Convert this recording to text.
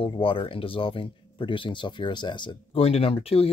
Water and dissolving, producing sulfurous acid. Going to number 2